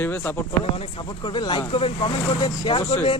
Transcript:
Support করো, অনেক support করবেন, লাইক করবেন, কমেন্ট করবেন, শেয়ার করবেন।